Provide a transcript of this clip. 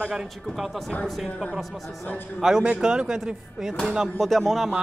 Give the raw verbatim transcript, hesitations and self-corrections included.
Garantir que o carro está cem por cento para a próxima sessão. Aí o mecânico entra, entra na, botei a mão na massa.